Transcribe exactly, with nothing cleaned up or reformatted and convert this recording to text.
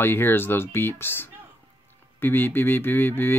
All you hear is those beeps. Beep, beep, beep, beep, beep, beep, beep.